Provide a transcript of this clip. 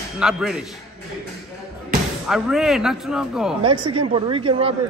Not British. I read not too long ago. Mexican, Puerto Rican rapper.